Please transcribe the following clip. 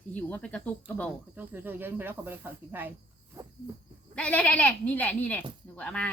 สิหิวมันเป็นกระตุกกระโบ เขาต้องซื้อตู้เย็นไปแล้วเขาไปเขาสิไฟ ได้เลยได้เลยนี่แหละนี่แหละนึกว่าเอามา